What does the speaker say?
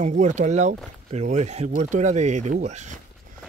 Un huerto al lado, pero el huerto era de uvas.